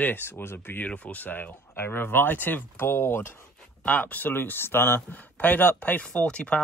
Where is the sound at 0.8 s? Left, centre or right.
Left.